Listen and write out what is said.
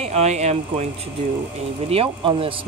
I am going to do a video on this